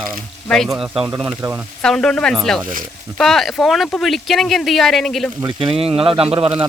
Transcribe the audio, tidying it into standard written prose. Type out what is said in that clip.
Sound കൊണ്ട് മനസ്സിലാവണം. Sound കൊണ്ട് മനസ്സിലാവും. ഇപ്പൊ ഫോൺ ഇപ്പൊ വിളിക്കണമെങ്കിൽ എന്ത് ചെയ്യും ആരെങ്കിലും? വിളിക്കണമെങ്കിൽ നിങ്ങളെ നമ്പർ പറയുന്ന.